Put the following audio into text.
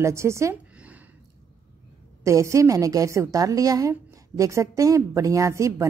अच्छे से। तो ऐसे मैंने गैस से उतार लिया है। देख सकते हैं बढ़िया सी बन।